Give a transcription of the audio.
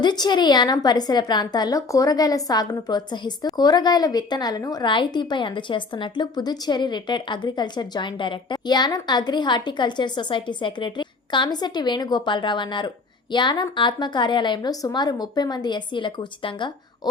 పుదుచ్చేరి యానం పరిసర ప్రాంతాల్లో కూరగాయల సాగును ప్రోత్సహిస్తూ కూరగాయల విత్తనాలను రాయితీపై అందజేస్తున్నట్లు Puducherry retired agriculture joint director, Yanam agri horticulture society secretary Kamisetti Venugopalarao అన్నారు. యానం ఆత్మ కార్యాలయంలో సుమారు 30 మంది ఎస్సీలకు ఉచితంగా